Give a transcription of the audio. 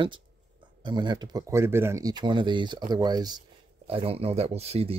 I'm going to have to put quite a bit on each one of these, otherwise I don't know that we'll see the